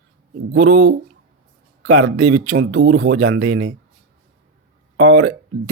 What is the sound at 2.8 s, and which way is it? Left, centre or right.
Speech, right.